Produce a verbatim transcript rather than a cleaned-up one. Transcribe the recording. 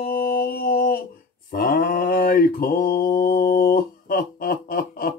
最高。